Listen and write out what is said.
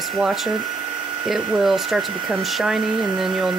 Watch it. It will start to become shiny, and then you'll